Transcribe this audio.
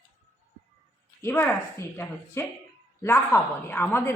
এবার আসছে, এটা হচ্ছে লাফা বলে আমাদের।